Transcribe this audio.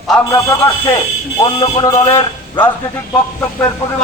আমরা প্রকাশ্যে অন্য কোনো দলের রাজনৈতিক বক্তব্যের প্রতিবাদ।